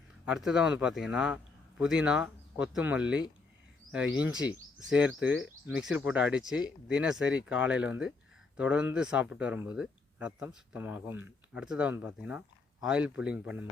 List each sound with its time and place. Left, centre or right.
0.3 s speech: centre